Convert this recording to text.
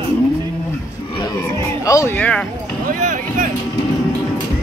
Oh yeah. Oh yeah, get that.